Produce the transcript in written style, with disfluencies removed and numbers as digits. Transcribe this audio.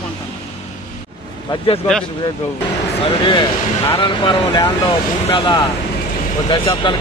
Narayanapuram land భూమి మీద దశాబ్దాల.